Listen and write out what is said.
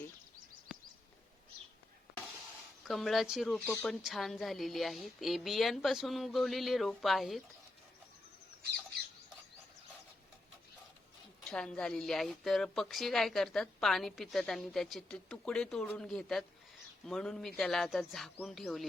कमळाची रोपं पण छान झालेली आहेत. हे बियांपासून उगवलेले रोपं आहेत, छान झालेली आहेत. तर पक्षी काय करतात, पाणी पितात आणि त्याचे ते तुकडे तोडून घेतात, म्हणून मी त्याला आता झाकून ठेवले.